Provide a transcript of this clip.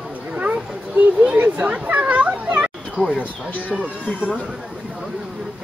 Guck mal, das Fleisch ist so.